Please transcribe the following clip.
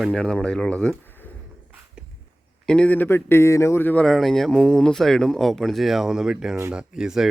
വണ്ടിയാണ് നമ്മുടെ കയ്യിലുള്ളത്. ഇനി ഇതിന്റെ പെട്ടീനെ കുറിച്ച് പറയുകയാണെങ്കിൽ മൂന്ന് സൈഡും ഓപ്പൺ ചെയ്യാവുന്ന പെട്ടിയാണ് കേട്ടോ. ഈ സൈഡ്.